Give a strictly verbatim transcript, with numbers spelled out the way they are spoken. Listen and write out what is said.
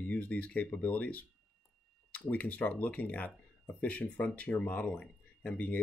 Use these capabilities, we can start looking at efficient frontier modeling and being able